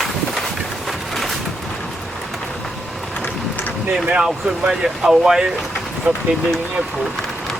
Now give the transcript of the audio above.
นี่ไม่เอาขึ้นไว้เอาไว้สติดินเงี้ยผูก